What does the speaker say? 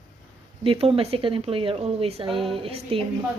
Before my second employer, always I steam.